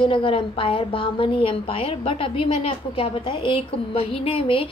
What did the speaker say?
Vijayanagar empire, Bahmani empire. But अभी मैंने आपको क्या बताया, एक महीने में।